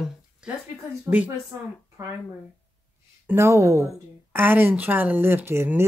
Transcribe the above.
That's because you're supposed to put some primer. No, I didn't try to lift it. And